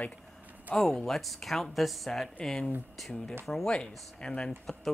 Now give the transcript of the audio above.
Like, oh, let's count this set in two different ways, and then put